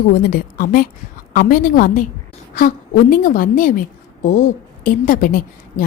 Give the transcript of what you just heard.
പോകുന്നുണ്ട്. അമ്മേ, അമ്മ ഒന്നിങ്ങ് വന്നേ. ഹാ, ഒന്നിങ്ങ് വന്നേ അമ്മേ. ഓ എന്താ പെണ്ണെ,